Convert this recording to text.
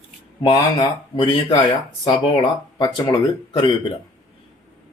മാങ്ങ, മുരിങ്ങക്കായ, സബോള, പച്ചമുളക്, കറിവേപ്പില.